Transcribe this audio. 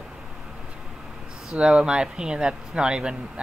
So, in my opinion, that's not even